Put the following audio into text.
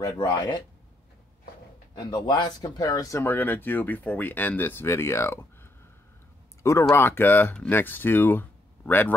Red Riot. And the last comparison we're going to do before we end this video. Udaraka next to Red